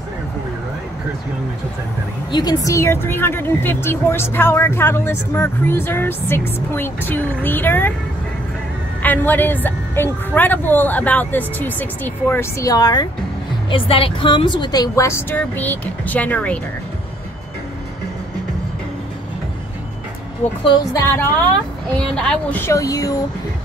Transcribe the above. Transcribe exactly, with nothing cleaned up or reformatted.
You can see your three hundred fifty horsepower Catalyst Mercruiser, six point two liter. And what is incredible about this two sixty-four C R is that it comes with a Westerbeke generator. We'll close that off and I will show you